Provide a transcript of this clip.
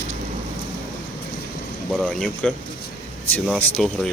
Баранівка. Ціна 100 гривень.